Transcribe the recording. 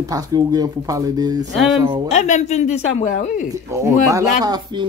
Paske ou gen pou pale de sa ou wè. E menm fin di sa m wè, wi. Oh, bagay la pa fini.